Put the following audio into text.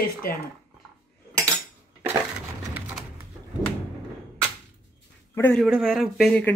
ടേസ്റ്റാണ്. ഇവിടെ വരും, ഇവിടെ വേറെ ഉപ്പേരിയൊക്കെ.